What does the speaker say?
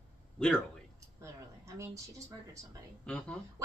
Literally. Literally. I mean, she just murdered somebody. Mm-hmm.